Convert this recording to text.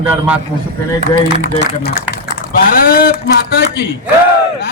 ಮಾತು ಮುಗಿಸುತ್ತೇನೆ. ಜೈ ಹಿಂದ್, ಜೈ ಕರ್ನಾಟಕ. ಭಾರತ್ ಮಾತಾ ಕಿ.